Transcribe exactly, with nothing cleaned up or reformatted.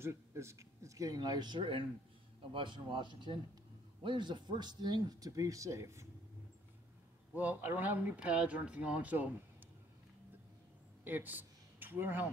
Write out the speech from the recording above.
It's, it's getting nicer in, in Western Washington. What is the first thing to be safe? Well, I don't have any pads or anything on, so it's to wear a helmet.